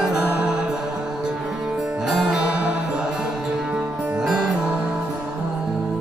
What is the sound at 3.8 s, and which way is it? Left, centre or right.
Music, right.